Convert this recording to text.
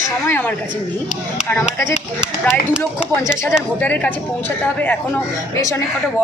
সময় আমার কাছে নেই, কারণ আমার কাছে প্রায় 2,50,000 ভোটারের কাছে পৌঁছাতে হবে। এখনও বেশ অনেক কটা।